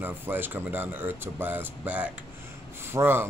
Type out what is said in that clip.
on flesh, coming down to earth to buy us back from